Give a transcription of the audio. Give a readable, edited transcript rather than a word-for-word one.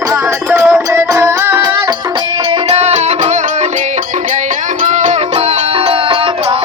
हाथों में डाल मीरा बोले जय गोपाल.